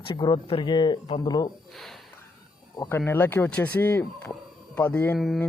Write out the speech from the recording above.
మంచి గ్రోత్ పెరిగే పందులు. ఒక నెలకి వచ్చేసి 15.